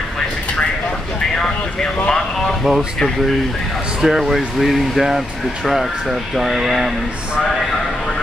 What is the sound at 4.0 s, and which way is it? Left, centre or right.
Speech, centre.